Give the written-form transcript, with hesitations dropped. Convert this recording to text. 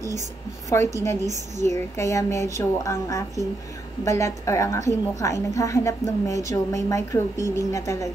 Is 40 na this year, kaya medyo ang aking balat or ang aking mukha ay naghahanap ng medyo may micro peeling na talaga.